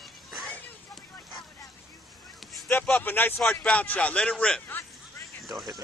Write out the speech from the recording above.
Step up, a nice hard bounce shot. Let it rip. Don't hit me.